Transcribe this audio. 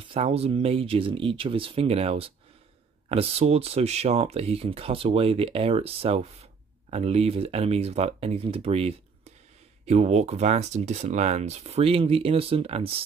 1,000 mages in each of his fingernails, and a sword so sharp that he can cut away the air itself and leave his enemies without anything to breathe. He will walk vast and distant lands, freeing the innocent and